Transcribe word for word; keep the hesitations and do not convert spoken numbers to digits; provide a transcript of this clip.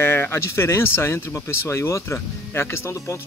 É, a diferença entre uma pessoa e outra é a questão do ponto.